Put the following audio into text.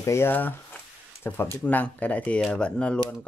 Cái thực phẩm chức năng cái này thì vẫn luôn.